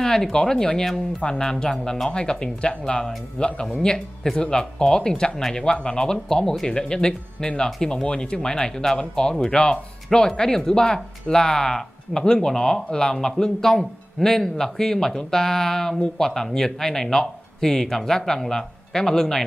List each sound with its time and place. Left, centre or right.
0.0 s speech: centre